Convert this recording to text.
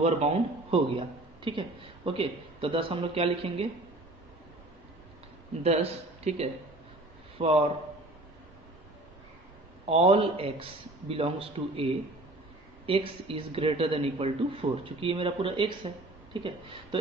Bound हो गया, ठीक है। ओके, तो 10 हम लोग क्या लिखेंगे, 10, ठीक है, for all x belongs to A, x is greater than equal to 4, चूंकि ये मेरा पूरा x है, ठीक है। तो।